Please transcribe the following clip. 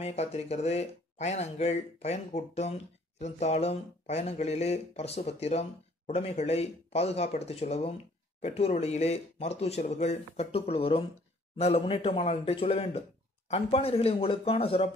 காத்திருக்கிறது. பயணங்கள் பயன் கூட்டும். இருந்தாலும் பயணங்களிலே பர்சு பத்திரம் உடைமைகளை பாதுகாப்படுத்திச் செல்லவும். பெற்றோர் வழியிலே மருத்துவ செலவுகள் கட்டுக்குள் வரும். நல்ல முன்னேற்றமானால் என்றே சொல்ல வேண்டும். அன்பானவர்களே, உங்களுக்கான சிறப்பு.